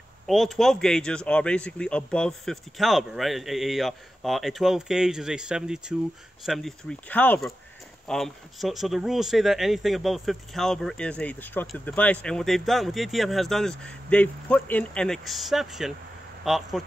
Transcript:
All 12 gauges are basically above 50 caliber, right? A 12 gauge is a 72, 73 caliber. So the rules say that anything above 50 caliber is a destructive device. And what they've done, what the ATF has done is they've put in an exception for